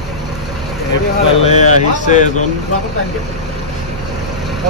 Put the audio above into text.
এইফালে আহিছে এজন।